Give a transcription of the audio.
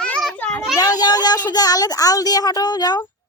যাও যাও যাও, সোজা আল আল দিয়ে হাঁটো, যাও।